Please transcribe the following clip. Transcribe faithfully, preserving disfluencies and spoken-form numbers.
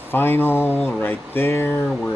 Final right there. We're